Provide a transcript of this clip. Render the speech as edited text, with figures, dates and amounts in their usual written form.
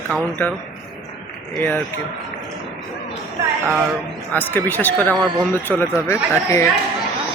Counter, এই আর কি। আর আজকে বিশেষ করে আমার বন্ধু চলে যাবে, তাকে।